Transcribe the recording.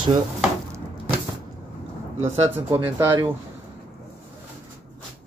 Și lăsați în comentariu.